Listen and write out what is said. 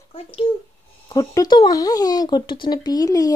घुट्टू तो वहाँ है, घुट्टू तूने पी ली है।